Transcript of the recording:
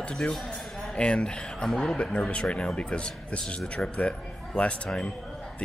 To do, and I'm a little bit nervous right now because this is the trip that last time the